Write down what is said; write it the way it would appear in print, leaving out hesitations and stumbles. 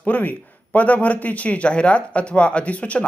पूर्वी पदभरतीची जाहिरात अथवा अधिसूचना.